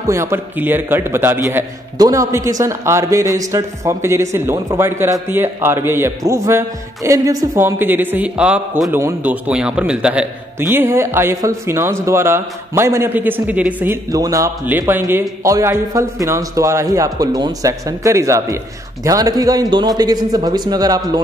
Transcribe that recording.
आपको यहाँ पर क्लियर कट बता दिया है। दोनों application RBI registered form के जरिए से लोन प्रोवाइड कराती है, आरबीआई अप्रूव है, एनबीएफसी फॉर्म के जरिए से ही आपको लोन दोस्तों यहाँ पर मिलता है। तो ये है आईएफएल फाइनेंस द्वारा my money application के जरिए से ही लोन आप ले पाएंगे और आईएफएल फाइनेंस द्वारा ही आपको लोन सैंक्शन करी जाती है। ध्यान रखिएगा, इन दोनों एप्लीकेशन से भविष्य में अगर आप लोन